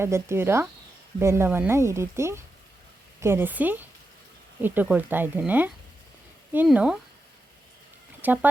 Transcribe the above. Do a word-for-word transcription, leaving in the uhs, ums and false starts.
ಅಗತ್ಯ ಇರೋ ಬೆಲ್ಲವನ್ನು ಈ ರೀತಿ ಕೆರೆಸಿ ಇಟ್ಟುಕೊಳ್ತಾ ಇದ್ದೇನೆ. ಇನ್ನು ಚಪಾತಿ.